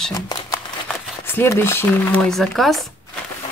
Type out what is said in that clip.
Следующий мой заказ.